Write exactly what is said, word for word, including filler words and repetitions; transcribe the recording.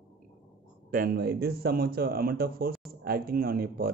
ten y. This is how much amount of force acting on a particle.